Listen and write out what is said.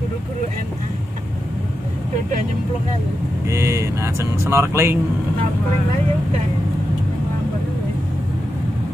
Guru-guru NA. Dodo nyemplung aja. Nggih, nah ajeng snorkeling. Snorkeling lah ya udah. Lambat wis.